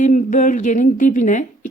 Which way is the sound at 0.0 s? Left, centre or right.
Left.